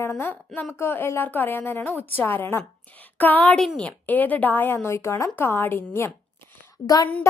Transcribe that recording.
ആണെന്ന് നമുക്ക് എല്ലാവർക്കും അറിയാവുന്നതിനാണ് ഉച്ചാരണം. കാഠിന്യം ഏത് ഡായാന്ന് നോക്കിക്കോണം, കാഠിന്യം.